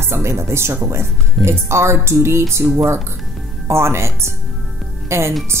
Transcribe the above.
Something that they struggle with. It's our duty to work on it and